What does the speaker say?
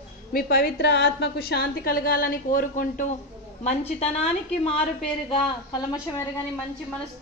మీ పవిత్ర ఆత్మకు శాంతి కలగాలని కోరుకుంటూ, మంచితనానికి మారుపేరుగా కల్మషమెరగని మంచి మనసు.